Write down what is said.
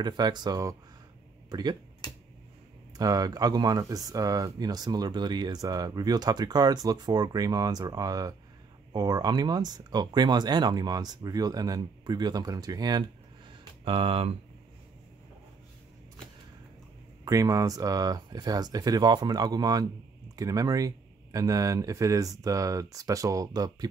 Effect, so pretty good. Agumon is, you know, similar ability is reveal top 3 cards, look for Greymons or Omnimons. Oh, Greymons and Omnimons, reveal and then reveal them, put them to your hand. Greymons, if it evolved from an Agumon, get a memory, and then if it is the special, the